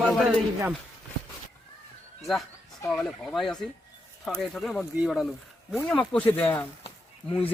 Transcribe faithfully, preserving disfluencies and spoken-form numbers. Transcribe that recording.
যা, সকালে ভবাই আছিল, ঠকে ঠকে মোক দিয়ে বেড়ালো। মুই আমাক পয়সা দেম মুই।